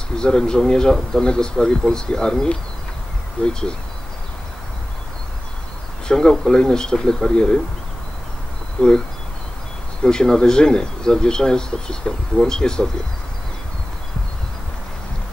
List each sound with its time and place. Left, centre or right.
0.2 s speech: centre
3.4 s speech: left
6.0 s speech: centre
8.8 s speech: left
10.0 s speech: centre